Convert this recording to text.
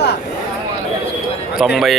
90.